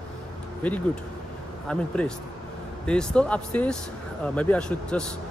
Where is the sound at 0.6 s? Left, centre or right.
Centre.